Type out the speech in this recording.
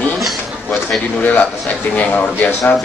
Buat Fedi Nuril atas aktingnya yang luar biasa.